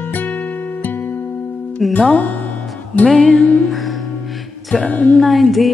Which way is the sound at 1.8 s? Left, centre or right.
Centre.